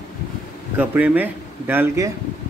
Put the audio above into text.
कपड़े में डाल के।